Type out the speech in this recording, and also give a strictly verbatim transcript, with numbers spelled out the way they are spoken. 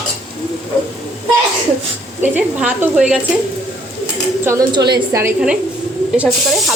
এই যে ভাতও হয়ে গেছে, চন্দন চলে এসছে। আর এখানে প্রেশার কুকারে।